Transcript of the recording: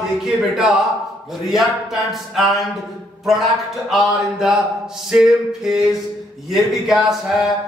देखिए बेटा, reactants and product are in the same phase. ये भी गैस है।